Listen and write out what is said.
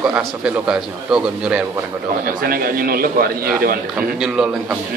Ko ah, ça fait l'occasion, toogal ñu reer ba pare nga doog a dem. Sénégal ñu noonu la quoi, dañuy invité wante. Xam nga ñun loolu lañ xam.